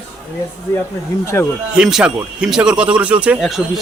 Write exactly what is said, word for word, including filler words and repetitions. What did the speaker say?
এই আছে যে আপনার হিমসাগর। হিমসাগর, হিমসাগর কত করে চলছে? একশো বিশ।